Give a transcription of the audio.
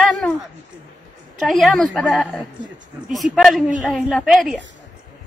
Traíamos para disipar en la feria.